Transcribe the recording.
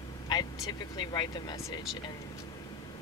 I typically write the message and